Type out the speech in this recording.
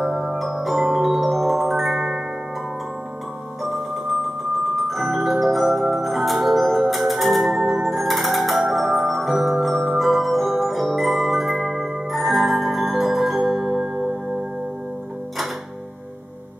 (no speech)